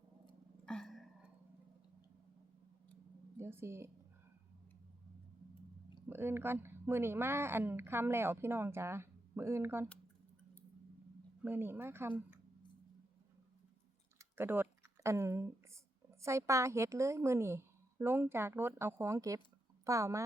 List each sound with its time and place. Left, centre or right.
0.6 s a sound: centre
3.3 s a woman's voice: centre
6.1 s a woman's voice: centre
11.4 s a woman's voice: centre
14.2 s a sound: centre
16.2 s a woman's voice: centre